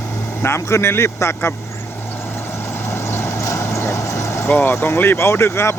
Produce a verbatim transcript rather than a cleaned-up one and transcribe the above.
น้ำขึ้นในรีบตักครับ ครับ ก็ต้องรีบเอาดึกครับ